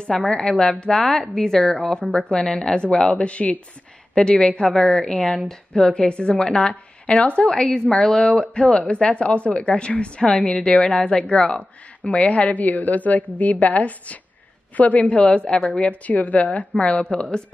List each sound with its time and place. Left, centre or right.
0.0 s a woman's voice: left
7.7 s a woman's voice: left
8.7 s a woman's voice: left
15.2 s a woman's voice: left
15.7 s a woman's voice: left